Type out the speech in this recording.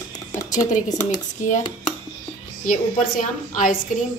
अच्छे तरीके से मिक्स किया है। ये ऊपर से हम आइसक्रीम।